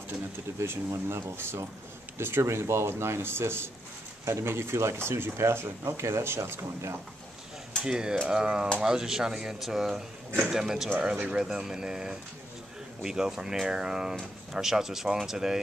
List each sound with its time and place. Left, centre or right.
0.7 s speech: right
2.4 s speech: right
7.8 s speech: centre
11.0 s speech: right